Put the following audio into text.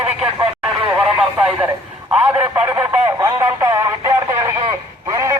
Certificate ಪಡೆದು ಹೊರ ಬರ್ತಾ ಇದ್ದಾರೆ. ಆದರೆ ಪಡೆದು ಬಂದಂತ ವಿದ್ಯಾರ್ಥಿಗಳಿಗೆ ಎಲ್ಲಿ